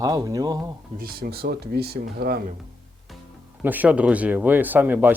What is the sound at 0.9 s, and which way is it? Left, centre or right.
Speech, right.